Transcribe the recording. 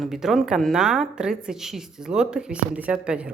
Бідронка на 36 злотих 85 грошей.